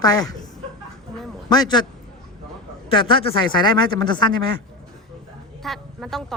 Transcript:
ไป ไม่หมด ไม่จะแต่ถ้าจะใส่ใส่ได้ไหมแต่มันจะสั้นใช่ไหม ถ้ามันต้องต่อ